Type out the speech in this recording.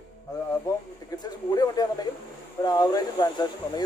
അത് അപ്പോൾ ticket size കൂടിയ വണ്ടിയാണെന്നുണ്ടെങ്കിൽ ഒരു ആവറേജ് ട്രാൻസാക്ഷൻ ഒന്നെങ്കിൽ.